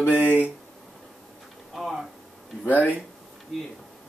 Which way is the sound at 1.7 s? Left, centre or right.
Centre.